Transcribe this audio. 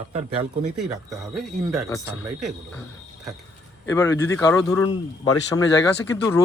আপনার ব্যালকনিতেই রাখতে হবে, ইনডাইরেক্ট সানলাইটে এগুলো থাকে। এবার যদি কারো ধরুন বাড়ির সামনে জায়গা আছে কিন্তু।